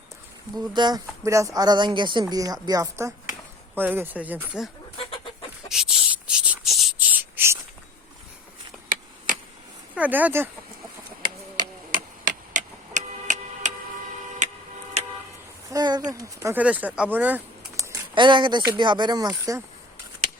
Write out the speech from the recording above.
Burada biraz aradan gelsin bir hafta. Böyle göstereceğim size. Şşt, şşt, şşt, şşt, şşt. Hadi hadi. Evet arkadaşlar, abone. Evet arkadaşlar, bir haberim var size.